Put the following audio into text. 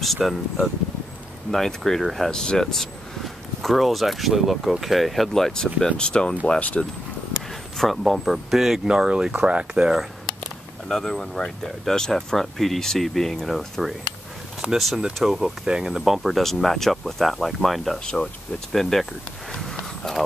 Than a ninth grader has zits. Grills actually look okay. Headlights have been stone blasted. Front bumper, big gnarly crack there. Another one right there. It does have front PDC being an 03. It's missing the tow hook thing, and the bumper doesn't match up with that like mine does, so it's been dickered.